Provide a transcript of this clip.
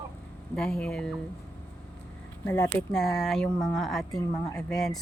Dahil malapit na yung mga ating mga events.